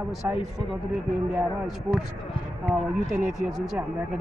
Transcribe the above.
अब Sai sports authority of India raw sports youth and affairs जुन चाहिँ हाम्रो।